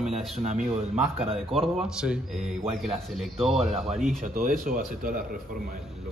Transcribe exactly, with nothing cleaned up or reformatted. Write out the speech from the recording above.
Me la hizo un amigo del Máscara de Córdoba. Sí. Eh, igual que la selectora, las varillas, todo eso, hace toda la reforma.